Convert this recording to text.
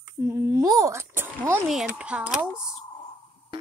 More Tommy and pals.